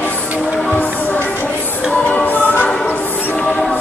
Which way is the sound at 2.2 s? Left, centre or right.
Left.